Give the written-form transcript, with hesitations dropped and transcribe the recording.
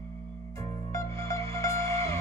(no speech)